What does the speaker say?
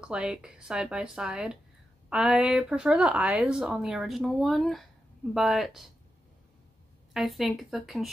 Like side by side. I prefer the eyes on the original one, but I think the